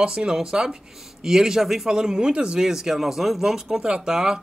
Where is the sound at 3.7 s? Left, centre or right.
Right.